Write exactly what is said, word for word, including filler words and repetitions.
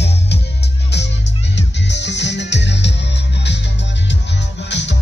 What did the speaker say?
(no speech)